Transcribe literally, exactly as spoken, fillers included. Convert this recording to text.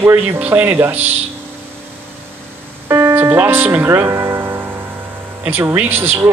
Where you planted us to blossom and grow and to reach this world.